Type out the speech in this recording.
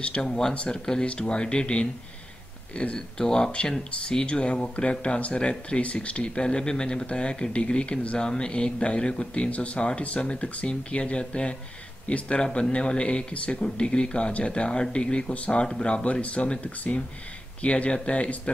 System one circle is divided in, तो option C जो है वो करेक्ट आंसर है 360। पहले भी मैंने बताया कि डिग्री के निज़ाम में एक दायरे को 360 हिस्सों में तकसीम किया जाता है। इस तरह बनने वाले एक हिस्से को डिग्री कहा जाता है। हर डिग्री को 60 बराबर हिस्सों में तकसीम किया जाता है। इस तरह।